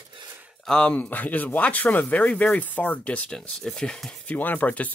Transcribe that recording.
Just watch from a very, very far distance if you want to participate.